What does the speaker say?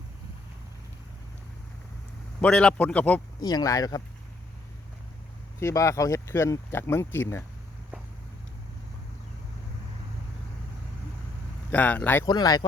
บ่ได้รับผลกระทบอิหยังหลายหรอกครับ ที่ว่าเขาเฮ็ดเขื่อนจากเมืองจีนน่ะ ก็หลายคนหลาย